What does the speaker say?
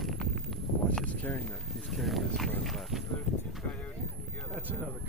Watch, he's carrying his front left. There's two coyotes together. That's another.